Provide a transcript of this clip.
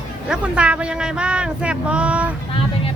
แล้วคุณตาเป็นยังไงบ้างแซ่บบอ ตาเป็นไง